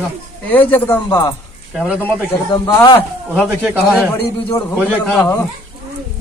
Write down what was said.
ए Jagdamba, camera तो मत देखिए। जगदम्बा, उधर देखिए कहाँ है। बड़ी बिजोड़ भूख लगल बा हो।